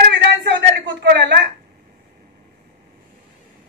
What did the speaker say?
ವಿಧಾನಸೌಧದಲ್ಲಿ ಕೂತ್ಕೊಳ್ಳಲ್ಲ.